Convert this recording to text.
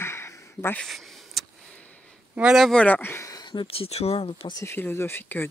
Bref. Voilà, voilà. Le petit tour, la pensée philosophique.